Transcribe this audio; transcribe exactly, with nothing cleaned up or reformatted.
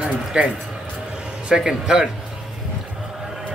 Nine, ten. Second, third.